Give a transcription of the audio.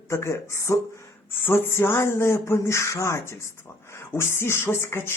Таке соціальне помешательство. Усі щось качають.